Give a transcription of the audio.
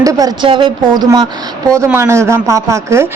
பறிச்சாவே போதுமானது தான் பாப்பாவுக்கு.